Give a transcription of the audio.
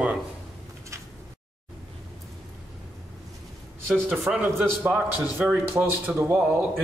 Since the front of this box is very close to the wall,